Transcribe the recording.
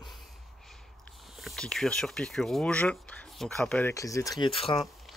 Le petit cuir sur piqûre rouge. Donc rappel avec les étriers de frein.